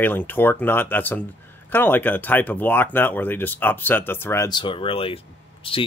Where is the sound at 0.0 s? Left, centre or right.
Centre.